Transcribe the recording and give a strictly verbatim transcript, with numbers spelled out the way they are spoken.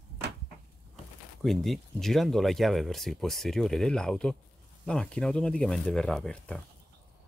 Quindi, girando la chiave verso il posteriore dell'auto, la macchina automaticamente verrà aperta.